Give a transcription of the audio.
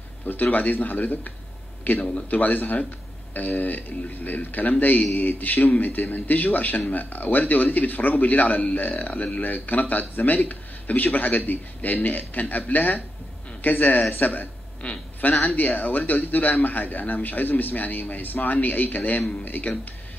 فقلت له بعد اذن حضرتك كده، والله قلت له بعد اذن حضرتك الكلام ده تشيله تمنتجه عشان والدي ووالدتي بيتفرجوا بالليل على القناة بتاعت الزمالك، فبيشوفوا الحاجات دي، لأن كان قبلها كذا سابقه. فأنا عندي والدي ووالدتي دول اهم حاجة، أنا مش عايزهم يسمع، يعني ما يسمعوا عني اي كلام اي كلام.